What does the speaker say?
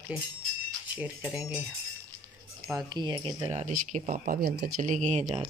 के शेयर करेंगे। बाकी है कि इधर आरिश के पापा भी अंदर चले गए हैं जा।